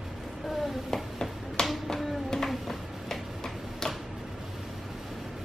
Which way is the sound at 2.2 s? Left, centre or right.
Centre.